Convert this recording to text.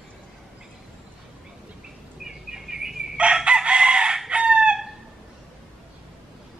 (no speech)